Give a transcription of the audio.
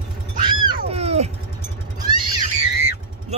No.